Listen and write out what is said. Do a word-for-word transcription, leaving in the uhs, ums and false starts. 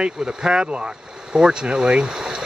With a padlock, fortunately.